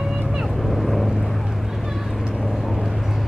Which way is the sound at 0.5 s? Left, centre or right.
Centre.